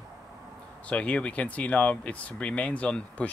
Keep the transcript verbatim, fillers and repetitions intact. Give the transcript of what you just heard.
So here we can see now it remains on push.